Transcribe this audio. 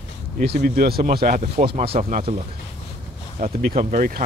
I used to be doing so much I had to force myself not to look. I have to become very